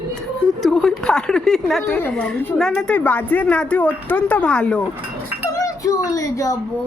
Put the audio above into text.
তুই পারবি না, তুই না না, তুই বাজে না, তুই অত্যন্ত ভালো। আমি চলে যাব।